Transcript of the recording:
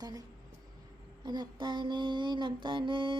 ตาเลย หลับตาเลยหลับตาเล